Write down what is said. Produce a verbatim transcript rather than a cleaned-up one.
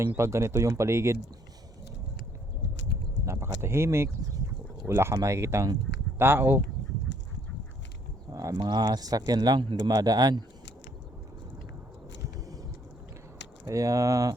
Pag ganito yung paligid, napakatahimik, wala kang makikitang tao, Ah, mga sasakyan lang dumadaan. Kaya.